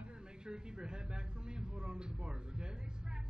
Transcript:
Make sure you keep your head back from me and hold on to the bars, okay?